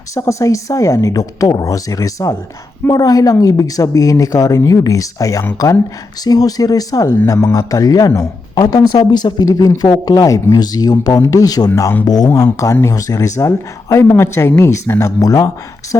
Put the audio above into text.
Sa kasaysayan ni Dr. Jose Rizal. Marahil ang ibig sabihin ni Karen Yudis ay angkan si Jose Rizal na mga Tallano. At ang sabi sa Philippine Folklife Museum Foundation na ang buong angkan ni Jose Rizal ay mga Chinese na nagmula sa